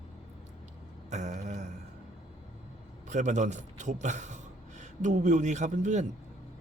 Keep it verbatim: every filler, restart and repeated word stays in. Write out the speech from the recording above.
อ่า เพื่อนมาโดนทุบ ดูวิวนี้ครับเพื่อนๆ